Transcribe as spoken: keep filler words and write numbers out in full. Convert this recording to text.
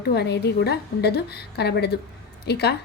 అనేది కూడా ఉండదు, కనబడదు. ఇక.